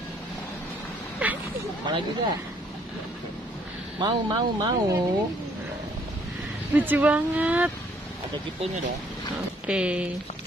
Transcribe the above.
Mau lagi gak? Mau, mau, mau. Lucu banget. Ada kiponya dong. Oke.